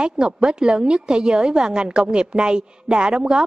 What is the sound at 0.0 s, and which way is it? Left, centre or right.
A woman's voice, right.